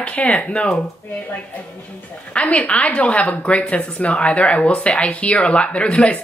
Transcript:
I can't, no. Like I mean, I don't have a great sense of smell either. I will say I hear a lot better than I